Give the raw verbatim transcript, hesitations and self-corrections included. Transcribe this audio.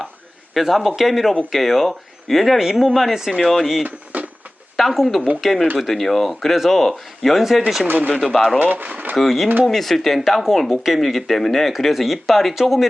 그래서 한번 깨밀어 볼게요. 왜냐하면 잇몸만 있으면 이 땅콩도 못 깨밀거든요. 그래서 연세 드신 분들도 바로 그 잇몸 있을 땐 땅콩을 못 깨밀기 때문에 그래서 이빨이 조금이라도.